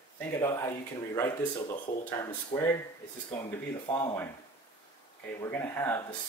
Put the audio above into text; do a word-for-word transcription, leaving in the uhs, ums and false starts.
Think about how you can rewrite this so the whole term is squared. It's just going to be the following. Okay, we're gonna have the